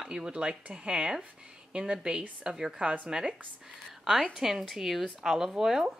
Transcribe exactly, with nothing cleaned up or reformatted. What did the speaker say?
You would like to have in the base of your cosmetics. I tend to use olive oil.